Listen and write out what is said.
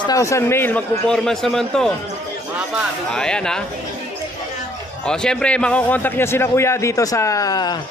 6,000 male, magpo-4 months naman to. Ayan ha. O, syempre, makokontak niyo sila kuya dito sa